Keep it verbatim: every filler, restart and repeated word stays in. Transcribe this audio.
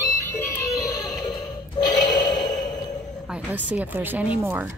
All right, let's see if there's any more.